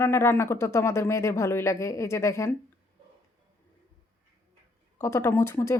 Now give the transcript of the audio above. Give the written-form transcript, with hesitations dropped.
ধরনের রান্না করতে তো আমাদের মেয়েদের ভালোই লাগে। এই যে দেখেন কতটা মুচমুচে।